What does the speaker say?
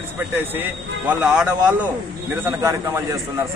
పెట్టేసి వాళ్ళ ఆడవాళ్ళు నిరసన కార్యక్రమాలు చేస్తున్నారు.